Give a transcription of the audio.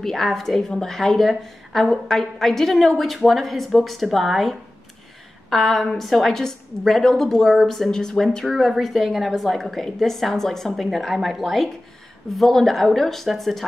Be A.F.T. van der Heijden. I didn't know which one of his books to buy. So I just read all the blurbs and just went through everything, and I was like, okay, this sounds like something that I might like. Vallende Ouders, that's the